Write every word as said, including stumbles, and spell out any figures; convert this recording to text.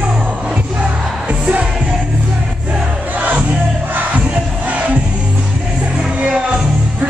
Yeah.